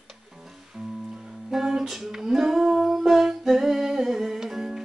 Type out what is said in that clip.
Won't you know my name?